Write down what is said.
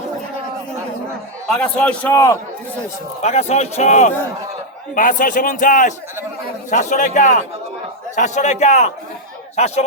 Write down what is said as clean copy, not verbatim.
পাকা 600, পাকা 600, পাকা 650, 700 টাকা, 700 টাকা, 700।